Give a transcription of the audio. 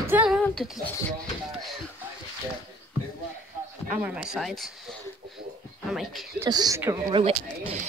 I'm on my sides. I'm like, just screw it.